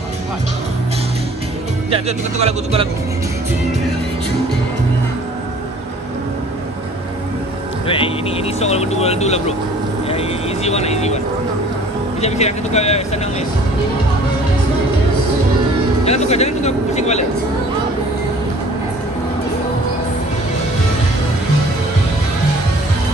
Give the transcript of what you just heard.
Sekejap, tukar lagu. Wait, ini song will do lah bro. Yeah, easy one, easy one. Sekejap, aku tukar senang ni. Jangan tukar pusing kepala.